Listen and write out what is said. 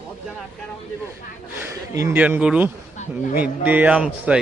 Indian গরু, medium.